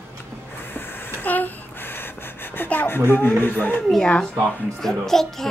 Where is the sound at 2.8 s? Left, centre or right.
Left.